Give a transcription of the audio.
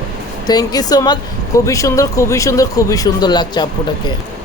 Thank you so much. খুবই সুন্দর, খুবই সুন্দর, খুবই সুন্দর লাগছে আপুটাকে।